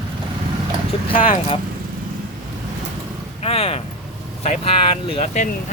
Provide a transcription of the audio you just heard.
ชุดข้างครับ สายพานเหลือเส้น